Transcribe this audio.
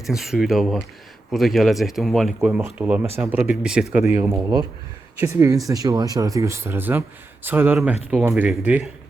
Suyu da var. Burada gələcəkdə umvalnik qoymaq da olar. Məsələn, bura bir bisetka da yığmaq olar. Keçib evin içindəki olan şəraiti göstərəcəm. Sayları məhdud olan bir evdir.